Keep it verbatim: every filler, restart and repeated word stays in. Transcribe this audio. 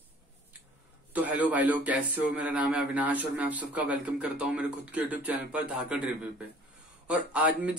तो हेलो भाई लोग, कैसे हो? मेरा नाम है अविनाश और मैं आप सबका welcome करता हूं मेरे खुद के यूट्यूब चैनल पर धाकड़ रिव्यू पे। और आज मैं।